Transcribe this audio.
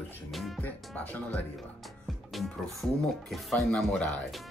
Dolcemente baciano la riva. Un profumo che fa innamorare.